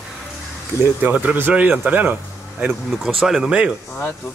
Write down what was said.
Tem um retrovisor aí, não tá vendo? Aí no console, no meio? Ah, tô.